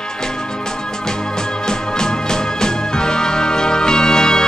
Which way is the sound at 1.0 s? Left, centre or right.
Centre.